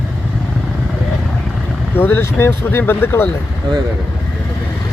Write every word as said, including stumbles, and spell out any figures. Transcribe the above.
ജ്യോതിലക്ഷ്മിയും ശ്രുതിയും ബന്ധുക്കളല്ലേ? അതെ അതെ അതെ.